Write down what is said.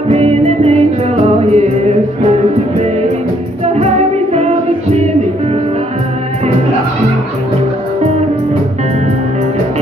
Been an angel all year, Santa baby, so hurry down the chimney tonight.